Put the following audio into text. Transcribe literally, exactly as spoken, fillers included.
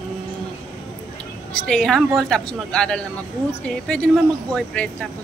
Stay humble, tapos mag-aral na mabuti. Pwede naman mag-boyfriend, tapos.